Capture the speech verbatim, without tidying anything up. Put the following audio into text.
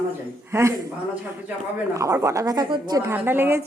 হ্যাঁ। বাহানা ছাড়তে চা পাবে না। আমার গলা ব্যথা করছে, ঠান্ডা লেগেছে।